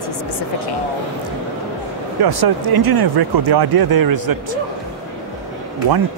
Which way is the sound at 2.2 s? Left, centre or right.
Right.